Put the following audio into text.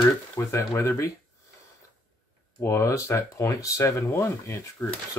Group with that Weatherby was that 0.71 inch group. So